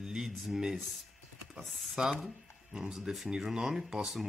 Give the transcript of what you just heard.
Leads mês passado. Vamos definir o nome. Posso